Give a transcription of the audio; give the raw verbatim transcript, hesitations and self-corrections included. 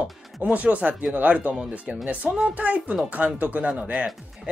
面白さっていうのがあると思うんですけどもね、そのタイプの監督なので、